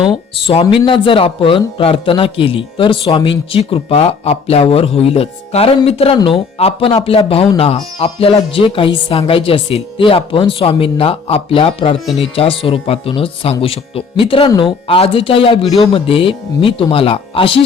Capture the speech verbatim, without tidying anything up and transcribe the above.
स्वामींना जर आपण प्रार्थना केली तर स्वामींची कृपा आपल्यावर होईलच. कारण मित्रांनो, आपण आपल्या भावना, आपल्याला जे काही सांगायचे असेल ते आपण स्वामींना आपल्या प्रार्थनेच्या स्वरूपातूनच सांगू शकतो. मित्रांनो, आजच्या या व्हिडिओमध्ये मी तुम्हाला अशी